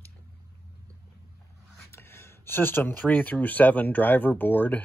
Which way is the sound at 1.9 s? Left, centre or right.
Left.